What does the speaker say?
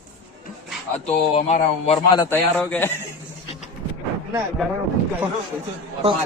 तो हमारा वरमाला तैयार हो गया।